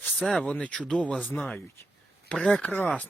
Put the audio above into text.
Все вони чудово знають. Прекрасно.